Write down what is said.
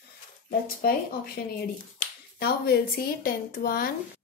That's why option AD. Now we'll see 10th one.